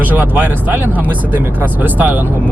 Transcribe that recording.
Пережила два рестайлінга, ми сидимо якраз в рестайлінговому.